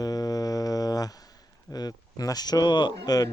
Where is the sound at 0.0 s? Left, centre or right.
Left.